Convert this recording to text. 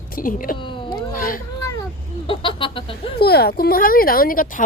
상관없어. 소야, 그러면 하윤이 나으니까 다.